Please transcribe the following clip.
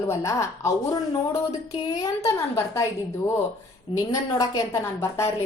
ಅಲ್ವಲ್ಲ, ಅವ್ರನ್ನ ನೋಡೋದಕ್ಕೆ ಅಂತ ನಾನು ಬರ್ತಾ ಇದ್ದಿದ್ದು, ನಿನ್ನನ್ನು ನೋಡೋಕೆ ಅಂತ ನಾನು ಬರ್ತಾ ಇರ್ಲಿಲ್ಲ.